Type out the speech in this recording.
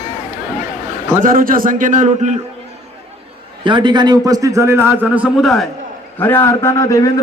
हजारोच्या संख्येनं लुटले या ठिकाणी उपस्थित झालेला हा जनसमुदाय खऱ्या अर्थानं देवेंद्र.